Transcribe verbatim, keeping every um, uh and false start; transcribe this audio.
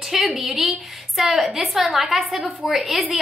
Two Beauty. So this one, like I said before, is the